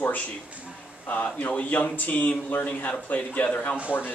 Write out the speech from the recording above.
Scoresheet. You know, a young team learning how to play together, how important